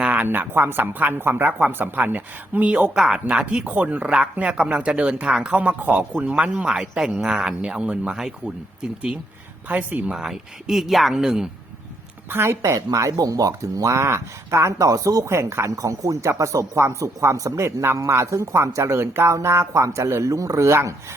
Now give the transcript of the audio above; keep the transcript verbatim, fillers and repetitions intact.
านน่ะความสัมพันธ์ความรักความสัมพันธ์เนี่ยมีโอกาสนะที่คนรักเนี่ยกำลังจะเดินทางเข้ามาขอคุณมั่นหมายแต่งงานเนี่ยเอาเงินมาให้คุณ จริงๆไพ่สี่ไม้อีกอย่างหนึ่ง ไพ่แปดไม้บ่งบอกถึงว่า การต่อสู้แข่งขันของคุณจะประสบความสุขความสำเร็จนำมาซึ่งความเจริญก้าวหน้าความเจริญรุ่งเรือง